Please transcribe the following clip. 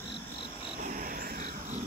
(no speech)